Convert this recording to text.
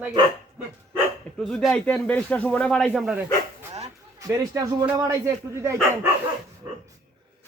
নাকি? একটু যদি আইতেন, ব্যারিস্টার সুমনে পাঠাইছে আমরা রে, ব্যারিস্টার সুমনে পাঠাইছে, একটু যদি আইতেন।